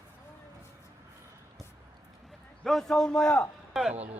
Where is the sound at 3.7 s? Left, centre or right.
Centre.